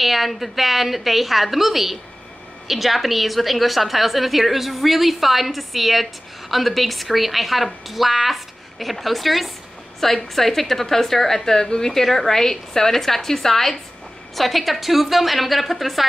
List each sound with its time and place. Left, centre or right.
0.0 s a woman's voice: centre
11.4 s a woman's voice: left
12.0 s a woman's voice: centre
14.3 s a woman's voice: centre